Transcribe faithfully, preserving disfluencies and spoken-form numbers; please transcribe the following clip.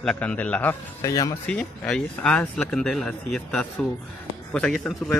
La Candela se llama así. Ahí es, ah, es La Candela, así está su, pues ahí están sus redes.